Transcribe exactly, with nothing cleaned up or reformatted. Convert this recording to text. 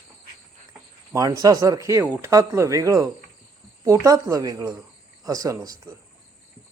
माणसासारखे ओठातलं वेगळं, पोटातलं वेगळं असं नसतं.